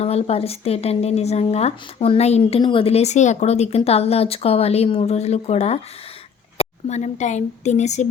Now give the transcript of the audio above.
వాళ్ళ పరిస్థితి ఏంటండి నిజంగా? ఉన్న ఇంటిని వదిలేసి ఎక్కడో దిక్కున తలదాచుకోవాలి ఈ 3 రోజులు కూడా. మనం టైం తినేసి.